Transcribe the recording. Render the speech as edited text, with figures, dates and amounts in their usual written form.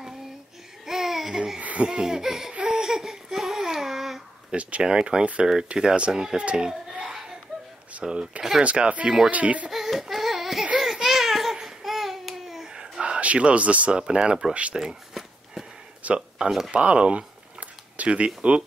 It's January 23rd, 2015. So Catherine's got a few more teeth. She loves this banana brush thing. So on the bottom to the, ooh,